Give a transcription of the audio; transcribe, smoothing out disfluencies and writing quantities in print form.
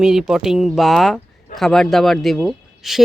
Reporting বা খাবার দাবার দেবো।